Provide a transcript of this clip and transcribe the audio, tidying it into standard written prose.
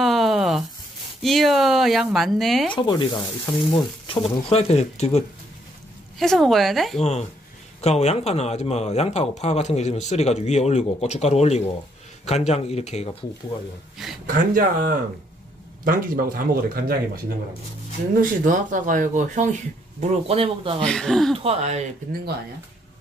이야, 양 많네. 초벌이라 3인분. 초벌 후라이팬에 뜨거 해서 먹어야 돼? 어. 그하고 양파나 아줌마 양파하고 파 같은 거 있으면 썰어가지고 위에 올리고 고춧가루 올리고 간장 이렇게 해가 부어가지고 간장 남기지 말고 다 먹으래. 간장이 맛있는 거라고. 응급실 넣어놨다가 이거 형이 무릎 꺼내 먹다가 이거 토 아예 뱉는 거 아니야?